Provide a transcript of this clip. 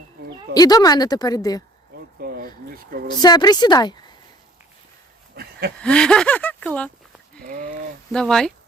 Отак, І до мене тепер іди. Отак, мішка в Все, присідай. Клас. Давай.